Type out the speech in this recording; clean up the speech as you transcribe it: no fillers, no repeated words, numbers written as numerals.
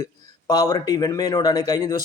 പാവറട്ടി വെൺമേനോടാണ് കഴിഞ്ഞ ദിവസം.